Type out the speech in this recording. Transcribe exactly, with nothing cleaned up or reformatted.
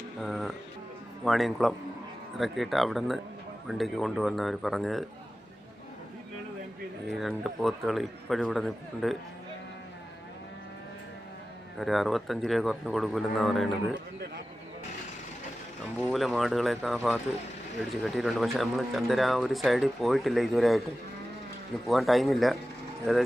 വാണിയംകുളം ഇറക്കിയിട്ട് അവിടെ നിന്ന് വണ്ടിക്ക് കൊണ്ടുവന്നവർ പറഞ്ഞത്. ഈ രണ്ട് പോത്തുകൾ ഇപ്പോഴും ഇവിടെ നിൽപ്പുണ്ട്. ഒരു അറുപത്തഞ്ച് രൂപ കുറഞ്ഞ് കൊടുക്കില്ലെന്നാണ് പറയണത്. അമ്പൂല മാടുകളെയൊക്കെ ആ ഭാഗത്ത് മേടിച്ച് കെട്ടിയിട്ടുണ്ട്. പക്ഷെ നമ്മൾ ചന്തര ആ ഒരു സൈഡിൽ പോയിട്ടില്ല ഇതുവരെയായിട്ടും. ഇനി പോകാൻ ടൈമില്ല. ഏകദേശം.